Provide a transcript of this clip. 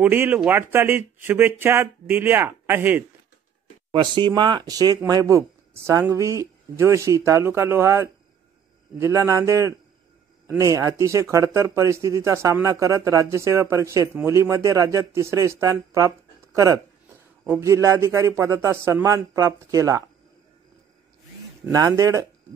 पुढील वाटचालीस शुभेच्छा दिल्या आहेत. वसीमा शेख महबूब, सांगवी जोशी, तालुका लोहा, जिल्हा नांदेडने अतिशय खडतर परिस्थितीचा सामना करत राज्यसेवा परीक्षेत मुलीमध्ये राज्यात तिसरे स्थान प्राप्त करत उपजिल्हाधिकारी पदाचा सन्मान प्राप्त केला. नांदेड.